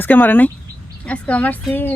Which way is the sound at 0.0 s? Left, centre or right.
Centre.